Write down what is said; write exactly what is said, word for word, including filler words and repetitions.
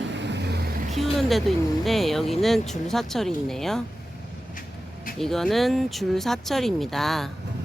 키우는 데도 있는데 여기는 줄사철이 있네요. 이거는 줄사철입니다.